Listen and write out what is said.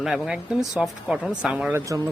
এবং একদমই soft cotton, সামারের জন্য।